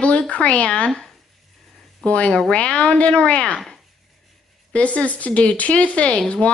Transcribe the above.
Blue crayon, going around and around. This is to do two things.